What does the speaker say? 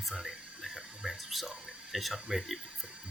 ฟราเรดนะครับ band 12เนี่ยใช้ short wave.